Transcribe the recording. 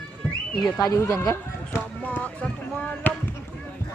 Iya, tadi hujan kan? Sama satu malam.